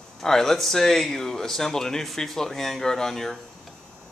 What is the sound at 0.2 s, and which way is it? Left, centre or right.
Speech, centre.